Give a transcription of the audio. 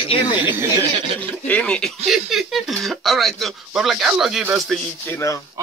Innit? Innit? All right, so, but like, how long you don stay UK now?